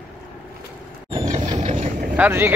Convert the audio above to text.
How did you